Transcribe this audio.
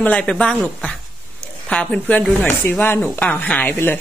อะไรไปบ้างลูกปะ พาเพื่อนๆดูหน่อยซิว่าหนูอ้าวหายไปเลย